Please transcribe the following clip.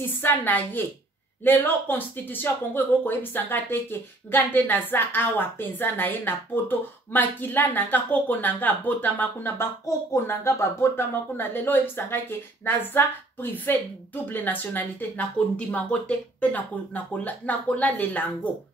Sisa na ye lelo constitution ya Congo ekoki koyebisa nga te ke nga nde naza awa mpenza na ye na Poto, makila na nga, koko na nga abotama kuna, bakoko na nga babotama kuna. Lelo oyebisa nga ke naza privé double nationalité, nakondima yango te mpe nakolalela yango.